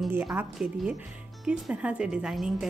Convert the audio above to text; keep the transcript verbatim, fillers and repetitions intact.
आपके लिए किस तरह से डिज़ाइनिंग।